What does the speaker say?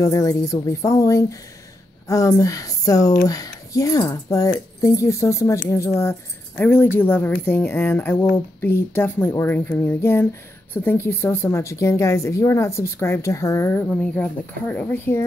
Other ladies will be following. So yeah, but thank you so, so much, Anjela. I really do love everything, and I will be definitely ordering from you again. So thank you so, so much again, guys. If you are not subscribed to her, let me grab the cart over here.